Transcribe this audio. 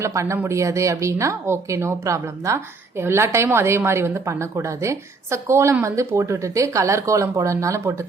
பண்ண முடியாது அப்படின்னா okay, no problem தான். எல்லா டைமும் அதே மாதிரி வந்து பண்ணக்கூடாது. ஸோ கோலம் வந்து போட்டு விட்டுட்டு கலர் கோலம் போடணுன்னாலும் போட்டு.